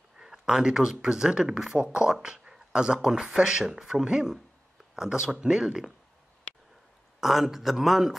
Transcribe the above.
And it was presented before court as a confession from him. And that's what nailed him. And the man